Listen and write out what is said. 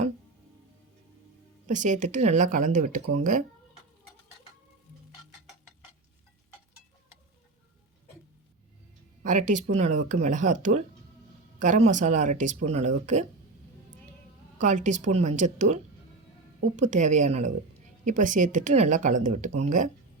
இப்போ சேர்த்துட்டு நல்லா கலந்து விட்டுக்கோங்க. அரை டீஸ்பூன் அளவுக்கு மிளகாத்தூள், கரம் மசாலா அரை டீஸ்பூன் அளவுக்கு, கால் டீஸ்பூன் மஞ்சத்தூள், உப்பு தேவையான அளவு. இப்போ சேர்த்துட்டு நல்லா கலந்து விட்டுக்கோங்க.